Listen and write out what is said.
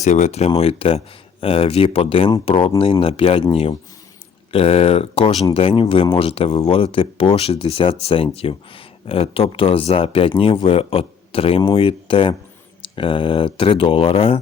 Ви отримуєте VIP 1 пробний на 5 днів. Кожен день ви можете виводити по 60 центів. Тобто за 5 днів ви отримуєте 3 долара.